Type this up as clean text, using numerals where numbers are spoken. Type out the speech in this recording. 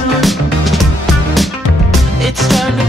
It's time to